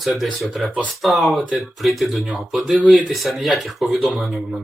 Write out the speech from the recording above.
Це десь його треба поставити, прийти до нього, подивитися, ніяких повідомлень воно.